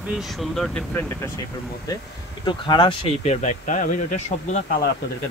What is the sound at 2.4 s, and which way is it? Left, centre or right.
Speech, centre.